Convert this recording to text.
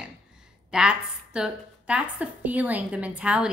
That's the feeling, the mentality.